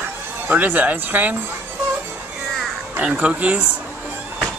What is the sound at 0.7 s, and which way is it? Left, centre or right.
Speech, right.